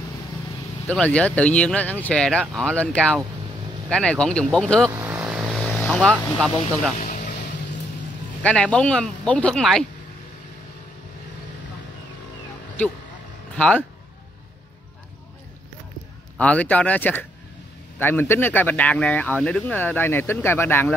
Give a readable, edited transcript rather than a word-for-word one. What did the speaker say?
Tức là giới tự nhiên đó, nó xòe đó, họ lên cao. Cái này khoảng chừng 4 thước. Không có 4 thước đâu. Cái này 4 thước mày. Chú hả? Cái cho nó chắc. Tại mình tính cái cây bạch đàn này, nó đứng đây này, tính cây bạch đàn lên.